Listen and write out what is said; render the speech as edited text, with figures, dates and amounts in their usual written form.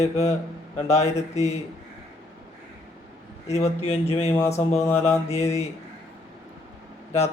2025 May മാസം 14-ാം തീയതി.